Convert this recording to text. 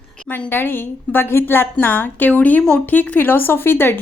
मंडळी, बघितलात ना केवढी मोठी फिलॉसॉफी दडली.